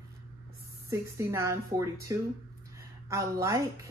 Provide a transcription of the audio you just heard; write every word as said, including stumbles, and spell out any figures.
sixty-nine forty-two. I like